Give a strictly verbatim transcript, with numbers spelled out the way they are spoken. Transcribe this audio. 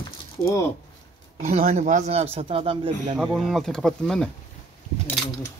O. Onu hani bazen abi satan adam bile bilemiyor. Abi onun altını kapattım ben de. Evet, dur.